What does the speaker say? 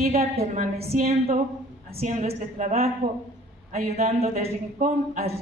Siga permaneciendo, haciendo este trabajo, ayudando de rincón a